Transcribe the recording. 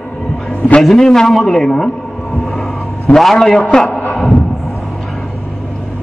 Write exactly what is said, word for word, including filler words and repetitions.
గజనీ మహమ్మదులైనా వాళ్ళ యొక్క.